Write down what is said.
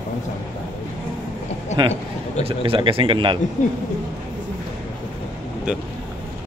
Wis akeh sing kenal. Tuh.